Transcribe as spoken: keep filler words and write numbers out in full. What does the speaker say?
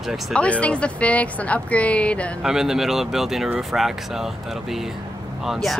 Always To do. Things to fix and upgrade. And I'm in the middle of building a roof rack, so that'll be on yeah.